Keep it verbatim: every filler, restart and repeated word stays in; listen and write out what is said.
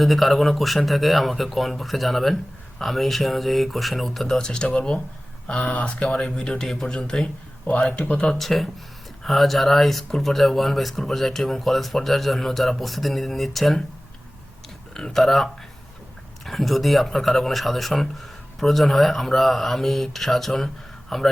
যদি কারো কোনো কোশ্চেন থাকে, আমাকে কমেন্ট বক্সে জানাবেন, আমি সেই অনুযায়ী কোশ্চেনের উত্তর দেওয়ার চেষ্টা করব। আজকে আমার এই ভিডিওটি এই পর্যন্তই। ও আরেকটি কথা হচ্ছে, হ্যাঁ, যারা স্কুল পর্যায়ে ওয়ান বা স্কুল পর্যায়ে টু এবং কলেজ পর্যায়ের জন্য যারা প্রস্তুতি নিচ্ছেন, তারা যদি আপনার কারো কোনো সাজেশন প্রয়োজন হয়, আমরা আমি একটি সাজেশন আমরা।